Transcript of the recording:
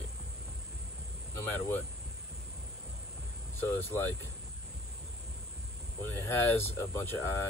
No matter what. So it's like when it has a bunch of